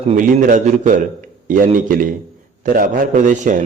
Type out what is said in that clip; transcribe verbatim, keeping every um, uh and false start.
मिलिंद राजूरकर यांनी केले, तर आभार प्रदर्शन.